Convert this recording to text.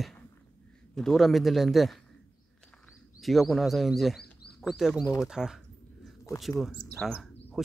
노란 민들레인데 비가 오고 나서 이제 꽃 떼고 뭐고 다 꽂히고 다.